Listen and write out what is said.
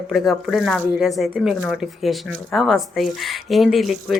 ఎప్పటికప్పుడు నా వీడియోస్ అయితే మీకు నోటిఫికేషన్గా వస్తాయి. ఏంటి లిక్విడ్?